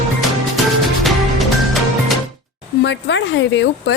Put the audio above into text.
Matwad highway ઉપર.